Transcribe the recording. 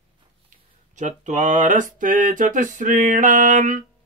चत्वारस्ते चतुश्रीणाम्।